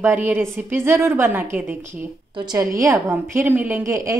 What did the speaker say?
बार ये रेसिपी ज़रूर बना के देखिए। तो चलिए अब हम फिर मिलेंगे।